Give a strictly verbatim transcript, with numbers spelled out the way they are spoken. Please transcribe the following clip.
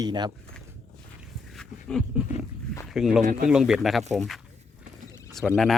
นะครับ เพิ่งลงเพิ่งลงเบ็ดนะครับผม ส่วนนานา